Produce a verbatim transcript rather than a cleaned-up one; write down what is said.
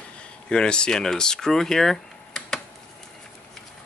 You're gonna see another screw here.